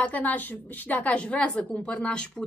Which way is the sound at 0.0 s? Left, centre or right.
Centre.